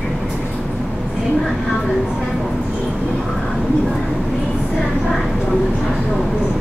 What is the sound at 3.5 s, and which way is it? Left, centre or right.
A woman's voice, centre.